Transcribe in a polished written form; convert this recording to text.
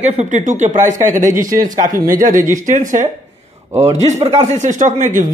52 के प्राइस का एक रेजिस्टेंस, काफी मेजर रेजिस्टेंस है। और जिस प्रकार से इस स्टॉक में एक